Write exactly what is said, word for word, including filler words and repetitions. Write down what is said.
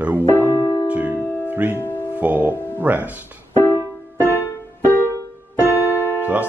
So one, two, three, four, rest. So that's